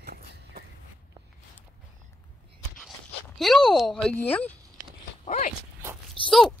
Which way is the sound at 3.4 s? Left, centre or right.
Centre.